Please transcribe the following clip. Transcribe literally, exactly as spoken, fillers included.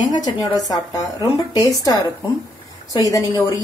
தேங்காய் சட்னியோட சாப்பிட்டா ரொம்ப டேஸ்டா இருக்கும். ஸோ இதை நீங்க ஒரு